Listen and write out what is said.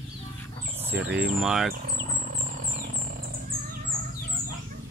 Si Remark.